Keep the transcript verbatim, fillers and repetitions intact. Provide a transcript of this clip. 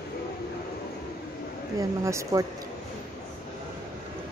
Yan, mga sport.